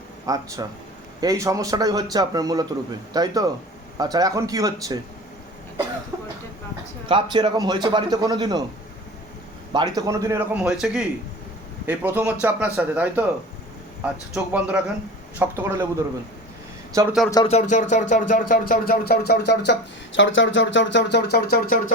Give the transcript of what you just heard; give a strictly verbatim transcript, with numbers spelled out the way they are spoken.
আচ্ছা, এই সমস্যাটাই হচ্ছে আপনার মূলত রূপে, তাই তো? আচ্ছা, এখন কি হচ্ছে? কাঁপছে। এরকম হয়েছে বাড়িতে কোনোদিনও? বাড়িতে কোনোদিন এরকম হয়েছে কি? এই প্রথম হচ্ছে আপনার সাথে, তাই তো? আচ্ছা, চোখ বন্ধ রাখেন, শক্ত করে লেবু ধরবেন। চারু চারু চারু চারু চারু চারু চারু চারু চারু চারু চারু চারু চারু চারু চারু চারু চারু চারু চারু চারু চারু চারু।